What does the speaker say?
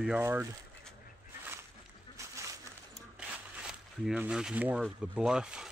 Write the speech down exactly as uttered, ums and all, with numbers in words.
Yard. Again, there's more of the bluff.